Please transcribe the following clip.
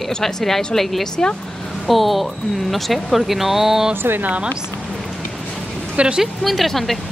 O sea, ¿será eso la iglesia? O no sé, porque no se ve nada más. Pero sí, muy interesante.